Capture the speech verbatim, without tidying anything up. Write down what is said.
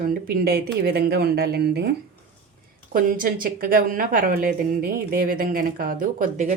పిండి అయితే ఈ విధంగా ఉండాలండి. కొంచెం చిక్కగా ఉన్నా పర్వాలేదండి, ఇదే విధంగానే కాదు, కొద్దిగా.